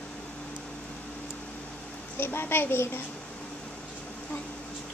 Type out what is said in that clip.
Say bye-bye, Veda. Bye.